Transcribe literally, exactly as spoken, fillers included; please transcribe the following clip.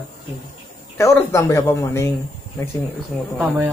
Kayak orang tambah apa maning nek sing sing Tambah.